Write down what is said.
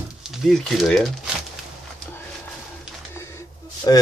1 kiloya.